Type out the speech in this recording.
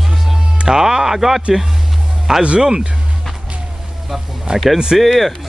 Ah, I got you. I zoomed. I can see you.